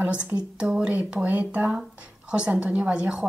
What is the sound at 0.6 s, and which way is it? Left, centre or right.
Speech, centre.